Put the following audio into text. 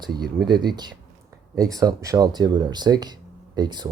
20 dedik. Eksi 66'ya bölersek eksi